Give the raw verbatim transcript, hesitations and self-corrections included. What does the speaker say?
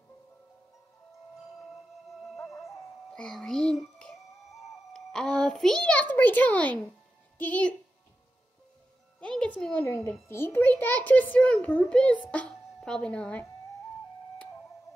Link. Uh, feed at the right time! Did you... Then it gets me wondering, did Fi create that twister on purpose? Oh, probably not.